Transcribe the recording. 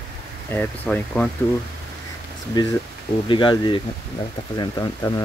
É, pessoal, enquanto o brigadeiro que ela tá fazendo tá.